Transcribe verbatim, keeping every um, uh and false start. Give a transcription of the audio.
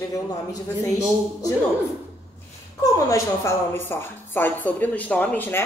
Escrever o nome de vocês de novo. De novo. Como nós não falamos só, só sobre os nomes, né?